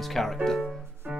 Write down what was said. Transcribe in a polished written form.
Character.